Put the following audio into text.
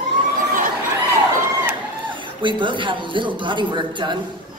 We both had a little body work done.